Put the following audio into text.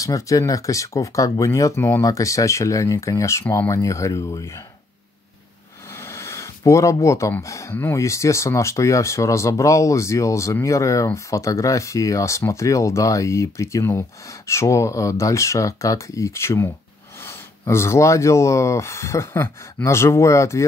Смертельных косяков как бы нет, но накосячили они, конечно, мама, не горюй. По работам. Ну, естественно, что я все разобрал, сделал замеры, фотографии, осмотрел, да, и прикинул, что дальше, как и к чему. Сгладил ножевое отверстие.